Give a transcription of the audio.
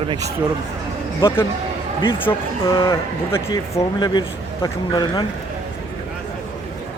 Vermek istiyorum. Bakın, birçok buradaki Formula 1 takımlarının.